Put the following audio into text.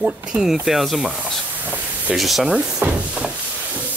14,000 miles. There's your sunroof.